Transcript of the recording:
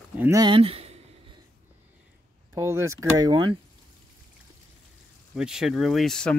And then pull this gray one, which should release some